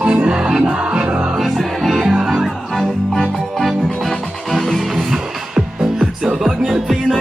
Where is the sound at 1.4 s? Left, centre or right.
Centre.